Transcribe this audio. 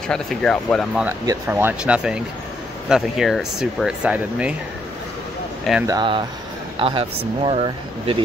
Try to figure out what I'm gonna get for lunch. Nothing here super excited me. And I'll have some more video.